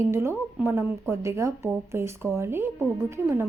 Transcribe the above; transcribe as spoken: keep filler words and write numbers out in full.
ఇందులో మనం కొద్దిగా పోపు వేసుకోవాలి. పోపుకి మనం.